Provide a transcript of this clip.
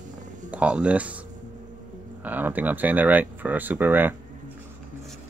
Qualis. I don't think I'm saying that right for a super rare.